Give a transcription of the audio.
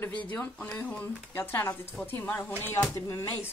Videon och nu är hon, jag har tränat i 2 timmar och hon är ju alltid med mig.